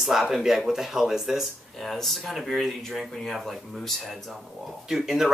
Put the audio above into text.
Slap it and be like, what the hell is this? Yeah, this is the kind of beer that you drink when you have, like, moose heads on the wall. Dude, in the